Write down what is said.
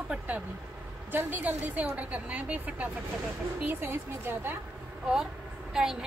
दुपट्टा भी। जल्दी जल्दी से ऑर्डर करना है भाई, फटाफट फटाफट। पीस है इसमें ज़्यादा और टाइम है।